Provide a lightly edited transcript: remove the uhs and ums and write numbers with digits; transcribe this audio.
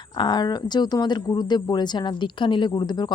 আর যেহেতু তোমাদের গুরুদেব বলেছেন, আর দীক্ষা নিলে গুরুদেবের।